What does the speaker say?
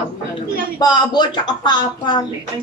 Pabo, tsaka papa.